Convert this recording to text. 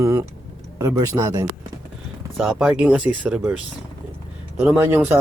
Reverse natin. Sa parking assist reverse. Ito naman yung sa